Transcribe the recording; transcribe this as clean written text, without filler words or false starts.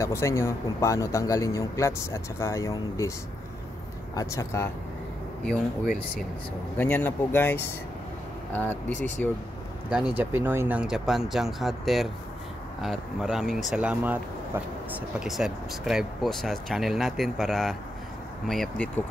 Ko sa inyo kung paano tanggalin yung clutch at saka yung disc at saka yung oil seal. So ganyan lang po guys. At this is your Danny Japinoy ng Japan Junk Hunter. At maraming salamat sa paki-subscribe po sa channel natin para may update ko.